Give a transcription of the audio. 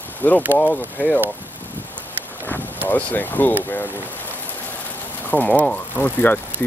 Little balls of hail. Oh, this ain't cool, man. I mean, come on. I don't know if you guys can see.